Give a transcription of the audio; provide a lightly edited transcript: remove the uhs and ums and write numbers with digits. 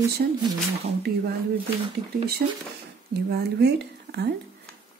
You know how to evaluate the integration. Evaluate and